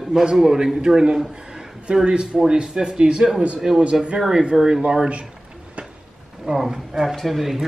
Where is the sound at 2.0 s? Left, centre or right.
Right.